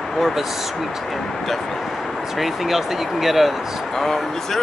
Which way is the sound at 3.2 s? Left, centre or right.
Centre.